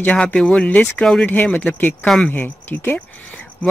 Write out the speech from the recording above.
जहाँ पे वो लेस क्राउडेड है, मतलब कि कम है, ठीक है।